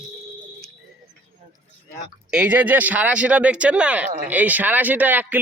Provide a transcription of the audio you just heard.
এই যে যে সারাশিটা দেখছেন না, এই সারাশিটা 1 কিলো।